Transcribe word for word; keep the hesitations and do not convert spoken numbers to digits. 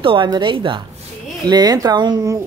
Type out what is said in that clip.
¿Va, Nereida? Sí. Le entra un,